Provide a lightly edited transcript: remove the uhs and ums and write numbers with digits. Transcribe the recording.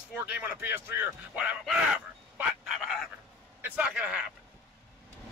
PS4 game on a PS3 or whatever, whatever. But whatever. It's not going to happen.